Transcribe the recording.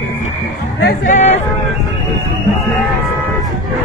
This is.